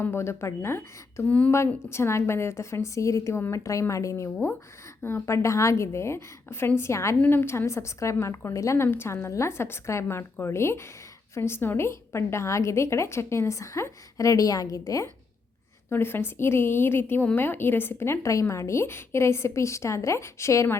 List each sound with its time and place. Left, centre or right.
0.0 s a woman's voice: left
15.9 s a woman's voice: left